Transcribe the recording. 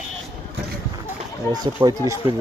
এটা হচ্ছে 35 ফিট।